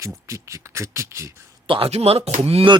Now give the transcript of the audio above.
김찌찌 개찌찌. 또 아줌마는 겁나.